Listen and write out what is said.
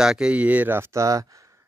जाके ये रास्ता।